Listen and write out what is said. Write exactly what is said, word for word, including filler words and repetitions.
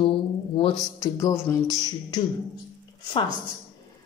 What the government should do. First,